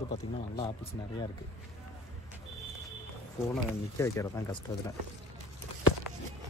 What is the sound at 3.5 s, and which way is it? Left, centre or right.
Speech, centre.